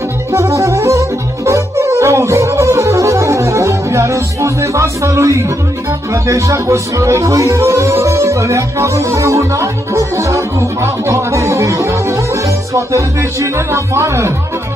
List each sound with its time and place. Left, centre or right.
0.3 s music: right
6.2 s speech: right